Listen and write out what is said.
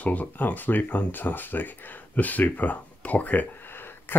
Was absolutely fantastic. The Super Pocket.